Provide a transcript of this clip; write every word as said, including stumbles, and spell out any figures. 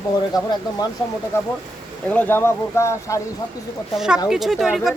বহরের কাপড়, একদম মানসম্মত কাপড়। এগুলো জামা, বোরকা, শাড়ি সব কিছু করতে পারবেন, সব কিছুই তৈরি করতে।